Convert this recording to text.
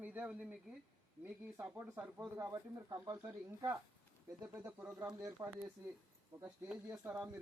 ఇదే ఉంది. మీకు ఈ సపోర్ట్ సరిపోదు కాబట్టి మీరు కంపల్సరీ ఇంకా పెద్ద పెద్ద ప్రోగ్రాంలు ఏర్పాటు చేసి ఒక స్టేజ్ చేస్తారా మీరు?